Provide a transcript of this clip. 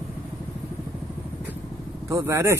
Thôi về đây.